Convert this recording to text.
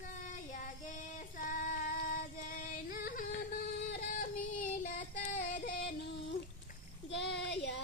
जया गे साजन हमारा मिलत धेनु जया।